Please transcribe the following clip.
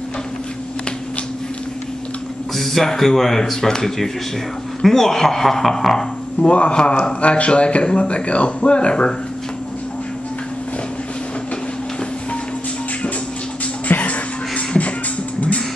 Exactly what I expected you to say. Mwahahaha. Mwaha. Actually, I could have let that go. Whatever.